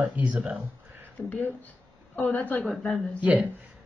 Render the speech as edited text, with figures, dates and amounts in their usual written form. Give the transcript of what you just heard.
Isabel. Symbiotes? Oh, that's like what Venom is. Yeah.